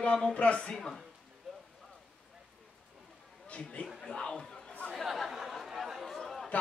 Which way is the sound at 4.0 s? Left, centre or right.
Centre.